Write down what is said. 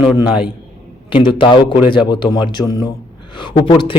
নাই, কিন্তু তাও করে যাব তোমার জন্য। উপর থেকে।